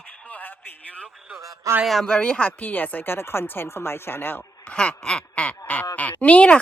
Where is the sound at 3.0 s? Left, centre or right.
Left.